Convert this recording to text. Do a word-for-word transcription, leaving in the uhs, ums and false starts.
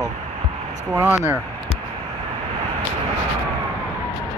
What's going on there?